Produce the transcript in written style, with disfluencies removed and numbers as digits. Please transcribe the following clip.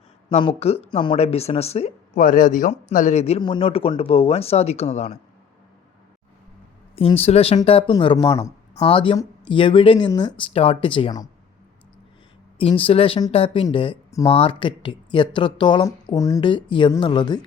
നമുക്ക് നമ്മുടെ ബിസിനസ് വളരെയധികം നല്ല രീതിയിൽ മുന്നോട്ട് കൊണ്ടുപോകുവാൻ സാധിക്കുന്നതാണ്. ഇൻസുലേഷൻ ടാപ്പ് നിർമ്മാണം ആദ്യം എവിടെ നിന്ന് സ്റ്റാർട്ട് ചെയ്യണം? ഇൻസുലേഷൻ ടാപ്പിന്റെ മാർക്കറ്റ് എത്രത്തോളം ഉണ്ട് എന്നുള്ളത്.